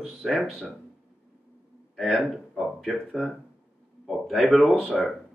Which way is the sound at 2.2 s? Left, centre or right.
Centre.